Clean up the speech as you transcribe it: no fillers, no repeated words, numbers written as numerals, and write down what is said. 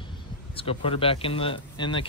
Let's go put her back in the